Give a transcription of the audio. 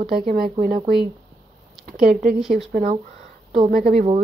होता है कि मैं कोई ना कोई कैरेक्टर की शेप्स बनाऊँ, तो मैं कभी वो।